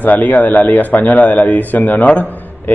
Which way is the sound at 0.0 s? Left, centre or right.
Left.